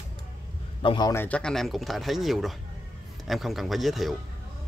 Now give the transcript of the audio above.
Đồng hồ này chắc anh em cũng thấy nhiều rồi, em không cần phải giới thiệu.